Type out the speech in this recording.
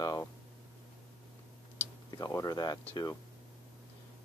I think I'll order that too.